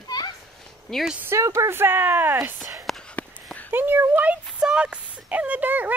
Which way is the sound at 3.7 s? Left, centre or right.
Right.